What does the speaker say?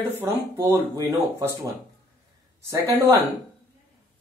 From pole, we know, first one. Second one,